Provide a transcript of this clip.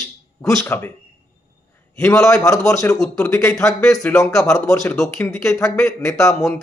ঘুষ খাবে। হিমালয় ভারতবর্ষের উত্তর দিকেই থাকবে, শ্রীলঙ্কা ভারতবর্ষের দক্ষিণ দিকেই থাকবে, নেতা মন্ত্রী।